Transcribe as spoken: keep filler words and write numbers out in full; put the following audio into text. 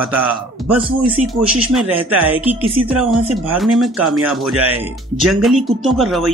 पाता। बस वो इसी कोशिश में रहता है कि किसी तरह वहाँ से भागने में कामयाब हो जाए। जंगली कुत्तों का रवैया।